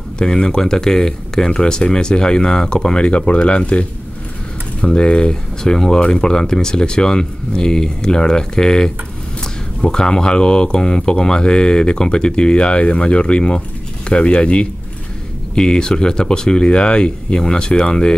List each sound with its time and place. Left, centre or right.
0.2 s speech: centre
4.8 s speech: left